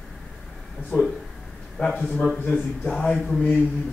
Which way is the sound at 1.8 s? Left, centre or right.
Left.